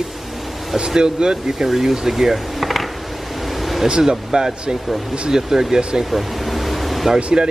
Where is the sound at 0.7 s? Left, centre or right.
Right.